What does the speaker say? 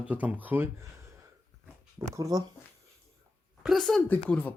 To tam chuj. Bo kurwa. Prezenty, kurwa.